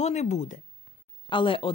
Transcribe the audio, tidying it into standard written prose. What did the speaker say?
Не буде. Але.